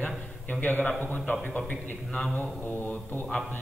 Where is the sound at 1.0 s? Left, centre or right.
Left.